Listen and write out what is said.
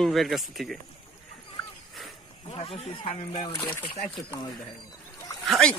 ভাইয়ের কাছ থেকে। আশা করছি শামীম ভাই আমাদের একটা 400 মাছ দেখাবো। হাই।